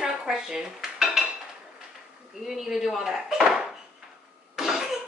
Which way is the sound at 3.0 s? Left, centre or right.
Centre.